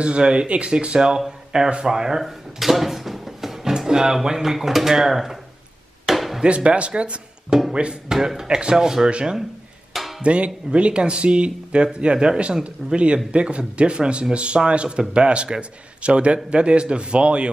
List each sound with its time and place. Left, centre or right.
0.0 s speech: right; by 5.4 s centre
6.0 s chop: centre
6.4 s speech: right
9.9 s music: centre
10.2 s speech: right